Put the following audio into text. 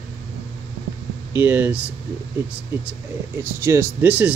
is it's just, this is